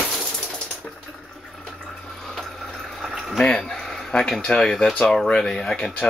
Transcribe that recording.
Man, I can tell you that's already, I can tell.